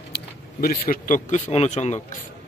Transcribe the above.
149 13 19.